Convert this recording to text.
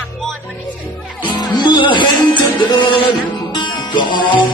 เมื่อเห็นเธอเดิน ก็